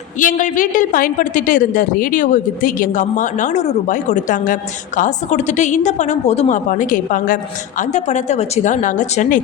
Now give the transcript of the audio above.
எங்கள் வீட்டில் பயன்படுத்திட்டு இருந்த ரேடியோவை விற்று எங்கள் அம்மா 400 ரூபாய் கொடுத்தாங்க. காசு கொடுத்துட்டு இந்த பணம் போதுமாப்பான்னு கேட்பாங்க. அந்த பணத்தை வச்சு தான் நாங்கள் சென்னை.